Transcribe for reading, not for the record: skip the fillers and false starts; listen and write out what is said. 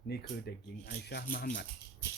นี่คือเด็กหญิงไอชาห์มะฮัมหมัด